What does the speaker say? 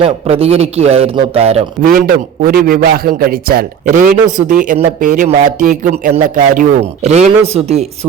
പ്രതികരിക്കുകയായിരുന്നു താരം. വീണ്ടും ഒരു വിവാഹം കഴിച്ചാൽ രേണു സുധി എന്ന പേര് മാറ്റിയേക്കും എന്ന കാര്യവും രേണു സുധി.